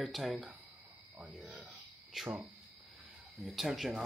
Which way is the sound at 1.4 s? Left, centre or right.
Right.